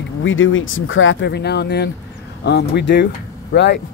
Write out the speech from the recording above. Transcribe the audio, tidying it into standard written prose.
We do eat some crap every now and then. We do, right?